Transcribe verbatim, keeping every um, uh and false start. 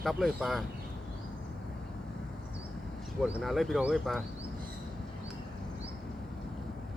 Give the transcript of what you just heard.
ตับเลยปลา อ้วนขนาดเลยพี่น้องเอ้ยปลา